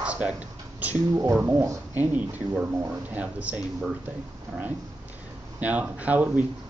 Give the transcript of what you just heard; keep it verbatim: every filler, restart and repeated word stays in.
Expect two or more, any two or more, to have the same birthday, all right? Now, how would we